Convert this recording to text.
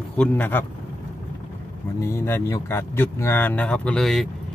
คุณนะครับ วันนี้ได้มีโอกาสหยุดงานนะครับ ก็เลย